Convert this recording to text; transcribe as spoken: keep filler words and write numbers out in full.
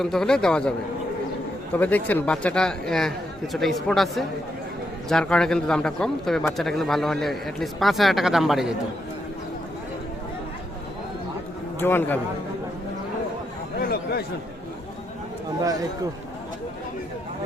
পর্যন্ত হলে দেওয়া যাবে। তবে দেখছেন বাচ্চাটা আহ, কিছুটা স্পট আছে, যার কারণে কিন্তু দামটা কম। তবে বাচ্চাটা কিন্তু ভালো হলে অ্যাটলিস্ট পাঁচ হাজার টাকা দাম বাড়ে যেত। জোয়ান গাভী। আমরা একটু।